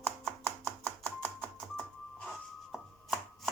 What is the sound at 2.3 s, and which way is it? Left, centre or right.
Chopping, centre.